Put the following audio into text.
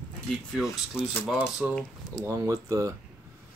Geek Fuel exclusive also, along with the